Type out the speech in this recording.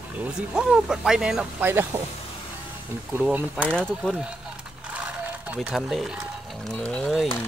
ดูสิว้าวมันไปไหนนะไปแล้ว มันกลัวมันไปแล้วทุกคน ไม่ทันได้เลย